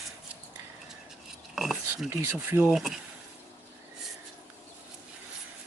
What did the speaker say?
with some diesel fuel.